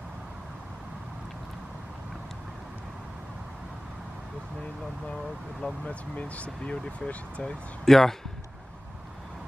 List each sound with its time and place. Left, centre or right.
5.6 s speech: left
7.8 s speech: centre